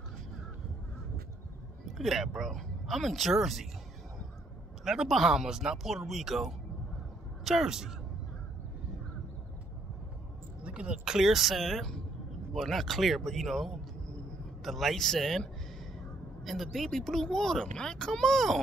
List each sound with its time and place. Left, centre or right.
2.0 s speech: centre
4.8 s speech: centre
10.6 s speech: centre
11.1 s a man's voice: centre